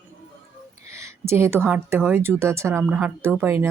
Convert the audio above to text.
যেহেতু হাঁটতে হয়, জুতা ছাড়া আমরা হাঁটতেও পারি না।